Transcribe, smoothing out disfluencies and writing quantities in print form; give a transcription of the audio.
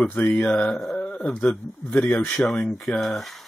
Of the video showing.